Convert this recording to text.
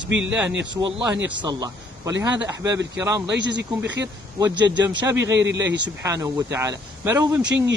Billah, niɣ s wallah, niɣ s Allah. ولهذا أحبابي الكرام، الله يجازيكم بخير، wa tjaǧǧam ca بغير الله سبحانه وتعالى. Mara tufim ca n